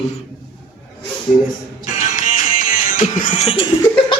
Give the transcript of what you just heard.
Serious.